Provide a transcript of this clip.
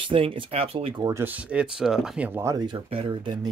This thing is absolutely gorgeous. It's, I mean, a lot of these are better than